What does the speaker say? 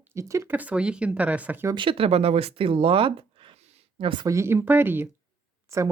І тільки в своїх інтересах. І взагалі треба навести лад в своїй імперії. Це